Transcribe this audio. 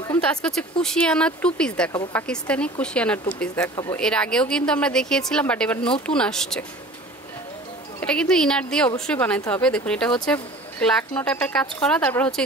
তো আজকে হচ্ছে কুশিয়ানা টু পিস দেখাবো, পাকিস্তানি কুশিয়ানা টু পিস দেখাবো। এর আগেও কিন্তু আমরা দেখিয়েছিলাম, বাট এবার নতুন আসছে। এটা কিন্তু ইনার দিয়ে অবশ্যই বানাতে হবে। দেখুন এটা হচ্ছে লাকনো টাইপের কাজ করা, তারপর হচ্ছে।